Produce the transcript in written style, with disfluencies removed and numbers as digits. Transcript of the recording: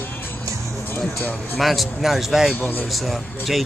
But mine's not as valuable as J.